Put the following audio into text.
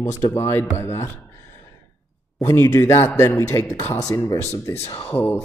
Must divide by that. When you do that, then we take the cos inverse of this whole